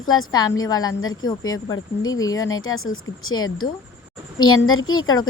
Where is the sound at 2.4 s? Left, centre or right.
Left.